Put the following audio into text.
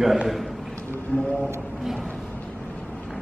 Gotcha.